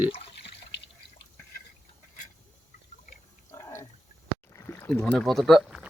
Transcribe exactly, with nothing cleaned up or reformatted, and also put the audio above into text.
ধনে পাতাটা।